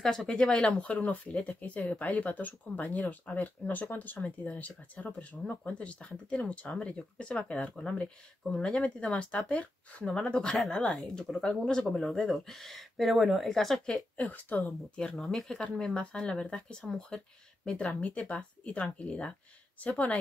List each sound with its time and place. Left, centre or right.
0.0 s a woman's voice: centre
14.1 s a woman's voice: left
18.0 s speech: centre